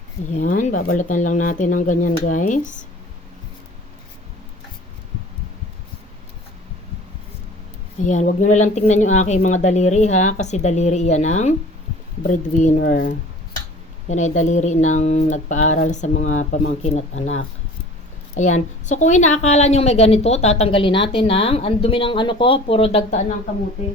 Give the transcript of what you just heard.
Ayan, babalatan lang natin ng ganyan guys. Ayan, wag nyo na lang tingnan yung aking mga daliri ha, kasi daliri yan ng breadwinner. Yan ay daliri ng nagpaaral sa mga pamangkin at anak. Ayan. So, kung inaakala nyo may ganito, tatanggalin natin ng, ang dumi ng ano ko, puro dagta ng kamote.